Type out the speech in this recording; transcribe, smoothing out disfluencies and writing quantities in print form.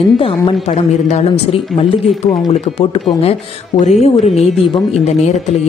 எந்த அம்மன் படம் இருந்தாலும் சரி, மல்லிகைப்பூ அவங்களுக்கு போட்டுக்கோங்க. ஒரே ஒரு நெய் தீபம் இந்த நேரத்தில்.